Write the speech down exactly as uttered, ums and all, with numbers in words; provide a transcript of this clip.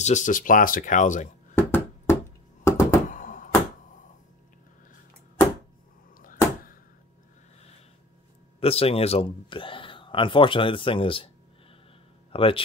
Just this plastic housing. This thing is a, unfortunately, this thing is a bit